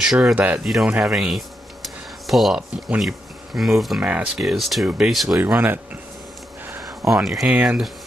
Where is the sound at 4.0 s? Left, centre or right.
Centre.